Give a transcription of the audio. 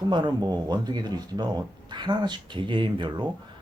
수많은 뭐 원숭이들이 있지만 하나하나씩 개개인별로.